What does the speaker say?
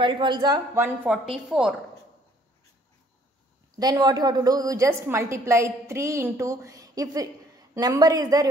12 12s are 144. Then what you have to do, you just multiply 3 into, if number is there,